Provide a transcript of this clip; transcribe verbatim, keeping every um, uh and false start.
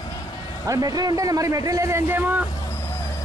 మరి మెటీరియల్ ఉంటే మరి మెటీరియల్ లేదు ఏం చేయము?